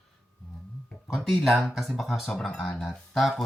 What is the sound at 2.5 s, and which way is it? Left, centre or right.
Speech, centre.